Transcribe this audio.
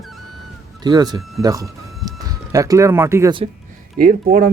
ঠিক আছে। দেখো এক লেয়ার মাটি গেছে। এরপর আমি